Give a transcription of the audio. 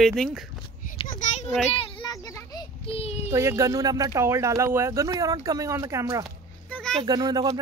Bathing, right? तो ये गन्नू ने अपना टॉवल डाला हुआ है। Gannu, you are not coming on the camera. तो गन्नू ने देखो अपना।